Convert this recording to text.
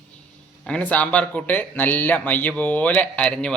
അങ്ങനെ സാമ്പാർ കൂട്ട് നല്ല മയ്യ് പോലെ അരഞ്ഞു.